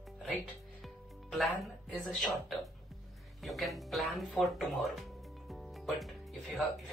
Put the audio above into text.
Right? Plan is a short term. You can plan for tomorrow, but if you